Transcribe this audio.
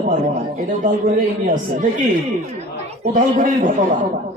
পারবো না। এটা উদালগুড়ির এমনি আছে নাকি? উদালগুড়ির ঘটনা।